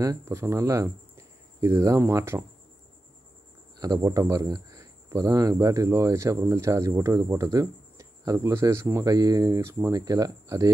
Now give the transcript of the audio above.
இப்போ சொன்னால இதுதான் மாற்றம். அதை போட்டேன் பாருங்கள். இப்போ தான் பேட்ரி லோ ஆயிடுச்சு. அப்புறமேல் சார்ஜ் போட்டு இது போட்டது. அதுக்குள்ளே சரி சும்மா கை சும்மா நிற்கலை. அதே.